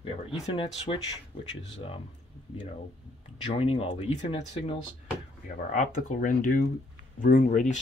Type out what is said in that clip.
We have our Ethernet switch, which is, you know, joining all the Ethernet signals. We have our optical Rendu Roon Ready